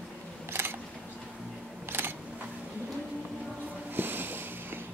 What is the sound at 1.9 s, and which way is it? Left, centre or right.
Camera, right.